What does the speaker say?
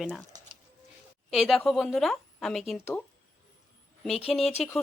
না। এই দেখো বন্ধুরা, আমি কিন্তু মেখে নিয়েছি খুব।